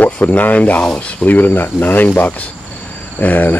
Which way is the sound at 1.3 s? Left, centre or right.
Left.